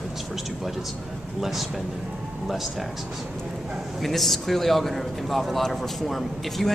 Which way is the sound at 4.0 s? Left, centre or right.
Centre.